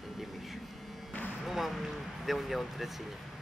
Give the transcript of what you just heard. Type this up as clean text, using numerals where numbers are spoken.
De mici. Nu am de unde o întreține.